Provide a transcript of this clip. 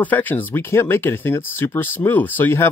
Imperfections. We can't make anything that's super smooth. So you have